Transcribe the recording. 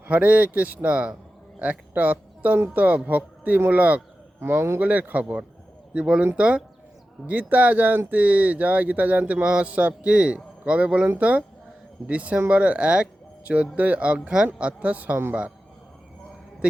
হরে কৃষ্ণ। একটা অত্যন্ত ভক্তিমূলক মঙ্গলের খবর। কি বলুন তো? গীতা জয়ন্তী, জয় গীতা জয়ন্তী মহোৎসব কি কবে বলুন তো? ডিসেম্বরের 1, 14ই অঘ্রাণ, অর্থাৎ সোমবার। তো।